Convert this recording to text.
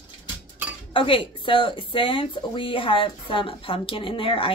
Okay, so since we have some pumpkin in there, I